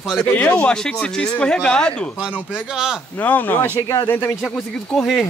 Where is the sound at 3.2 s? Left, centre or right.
Left.